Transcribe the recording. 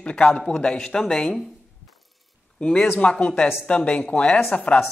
Multiplicado por 10 também. O mesmo acontece também com essa fração.